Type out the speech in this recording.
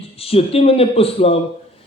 що Ти мене послав.